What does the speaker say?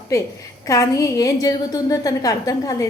తప్పే. కానీ ఏం జరుగుతుందో తనకు అర్థం కాలేదు.